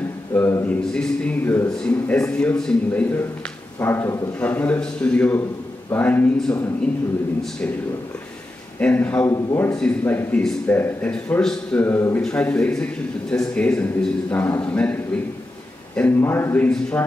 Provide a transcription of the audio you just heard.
The existing SDL simulator, part of the PragmaDev Studio, by means of an interleaving scheduler. And how it works is like this, that at first we try to execute the test case, and this is done automatically, and mark the